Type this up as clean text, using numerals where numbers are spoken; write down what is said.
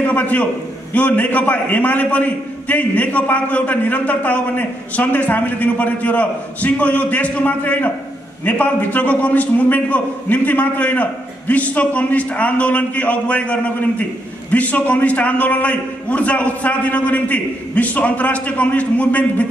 नेकपा थियो, यो नेकपा एमाले पनि त्यही नेकपाको एउटा निरन्तरता हो भन्ने सन्देश हामीले दिनुपर्ने थियो। र सिङ्गो यो देशको मात्रै होइन, नेपालभित्रको कम्युनिस्ट मुभमेन्टको निम्ति मात्र होइन, विश्व कम्युनिस्ट आन्दोलनकै अगुवाई गर्नको निम्ति, विश्व कम्युनिस्ट आन्दोलनलाई ऊर्जा उत्साह दिनको निम्ति, विश्व अन्तर्राष्ट्रिय कम्युनिस्ट मुभमेन्ट।